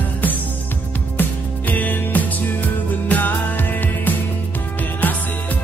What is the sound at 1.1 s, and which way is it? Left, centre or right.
Music, left.